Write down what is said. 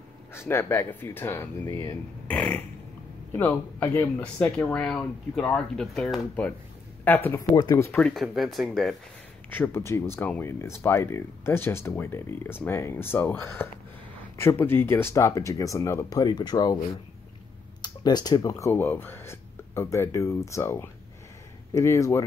Snapped back a few times in the end. You know, I gave him the second round. You could argue the third, but after the fourth, it was pretty convincing that Triple G was going to win this fight. And that's just the way that he is, man. So, Triple G get a stoppage against another putty patroller. That's typical of that dude. So, it is what